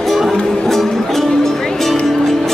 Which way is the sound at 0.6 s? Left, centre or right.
Centre.